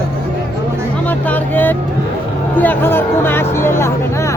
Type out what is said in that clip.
আমার টার্গেট 1000 কমে 80 এলা হবে না।